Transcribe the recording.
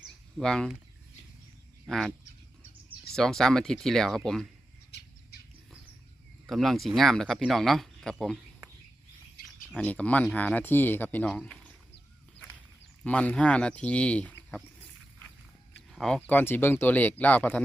วาง 2-3 อาทิตย์ที่แล้วครับผม กำลังสีงามนะครับพี่น้องเนาะครับผม อันนี้ก็มั่น5 นาทีครับพี่น้อง มัน5 นาทีครับ เอาก่อนสีเบิ้งตัวเลขลาวพัฒ